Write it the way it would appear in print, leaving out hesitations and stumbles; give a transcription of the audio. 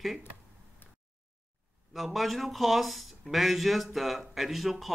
Okay. Now, marginal cost measures the additional